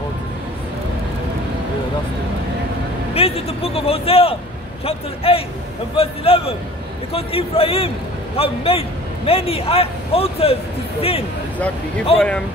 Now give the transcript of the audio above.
Yeah, that's it. This is the book of Hosea, chapter 8 and verse 11. Because Ephraim have made many altars to sin. Exactly. Ephraim.